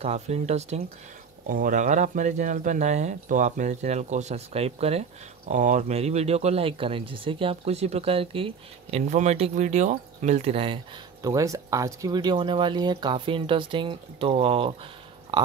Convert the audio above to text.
काफ़ी इंटरेस्टिंग। और अगर आप मेरे चैनल पर नए हैं तो आप मेरे चैनल को सब्सक्राइब करें और मेरी वीडियो को लाइक करें, जिससे कि आपको इसी प्रकार की इन्फॉर्मेटिव वीडियो मिलती रहे। तो गाइस आज की वीडियो होने वाली है काफ़ी इंटरेस्टिंग। तो।